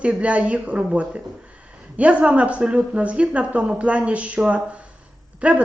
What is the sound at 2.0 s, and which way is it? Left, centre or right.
A woman's voice, centre.